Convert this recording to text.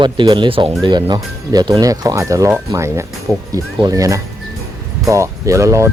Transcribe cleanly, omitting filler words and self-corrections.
ว่าเดือนหรือ2 เดือนเนาะเดี๋ยวตรงเนี้ยเขาอาจจะเลาะใหม่เนี่ยพวกอิฐพวกอะไรเงี้ยนะ ก็เดี๋ยวเรารอ